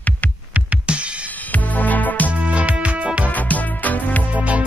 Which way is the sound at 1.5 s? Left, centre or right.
Left.